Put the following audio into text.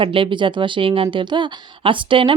ಕಡಲೆ ಬೀಜ ಅಥವಾ ಶೇಂಗಾ ಅಂತ ಹೇಳ್ತೀವಿ ಅಷ್ಟೇನೆ.